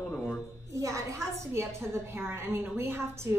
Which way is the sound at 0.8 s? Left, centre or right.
Right.